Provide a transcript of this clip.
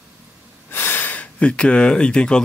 Ik denk wel.